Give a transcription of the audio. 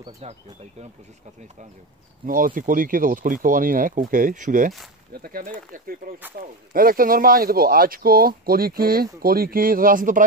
Tak nějak, jo, tady to jenom pro Zuzka, to není stán, že jo. No ale ty kolíky, je to odkolíkovaný, ne? Koukej, všude. Já tak já nevím, jak to vypadalo, že stálo. Ne, tak to normálně, to bylo Ačko, kolíky, kolíky, to já jsem to právě.